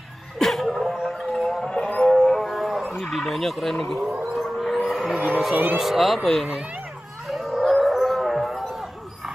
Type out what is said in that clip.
Ini dinonya keren nih. Ini dinosaurus apa ya ini?